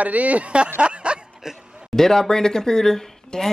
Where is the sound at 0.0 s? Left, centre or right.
Right.